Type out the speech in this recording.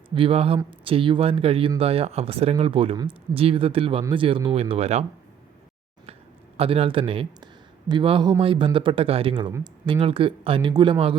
വിവാഹം ചെയ്യുവാൻ കഴിയുന്നതായ അവസരങ്ങൾ പോലും ജീവിതത്തിൽ വന്നു ചേർന്നു എന്ന് വരാം. അതിനാൽ തന്നെ വിവാഹവുമായി ബന്ധപ്പെട്ട കാര്യങ്ങളും നിങ്ങൾക്ക് അനുകൂലമാകുന്നു.